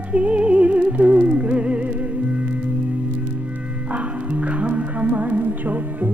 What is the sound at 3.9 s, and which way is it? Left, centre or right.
Music, right.